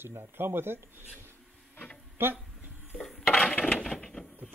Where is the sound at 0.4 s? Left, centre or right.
Right.